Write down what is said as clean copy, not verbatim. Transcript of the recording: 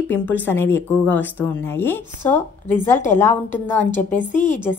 Pimples అనేవి ఎక్కువగా వస్తూ ఉన్నాయి. సో రిజల్ట్ ఎలా ఉంటుందో అని చెప్పేసి జస్ట్